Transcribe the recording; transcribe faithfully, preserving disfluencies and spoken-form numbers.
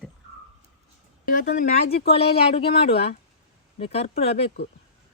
ಇವತ್ತೊಂದು ಮ್ಯಾಜಿಕ್ ಒಲೆಯಲ್ಲಿ ಅಡುಗೆ ಮಾಡುವ. ಕರ್ಪೂರ ಬೇಕು.